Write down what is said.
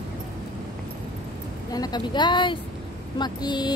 Yan na kami, guys.